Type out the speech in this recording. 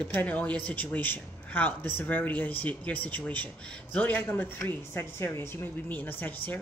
Depending on your situation, how the severity of your situation. Zodiac number 3, Sagittarius. You may be meeting a Sagittarius.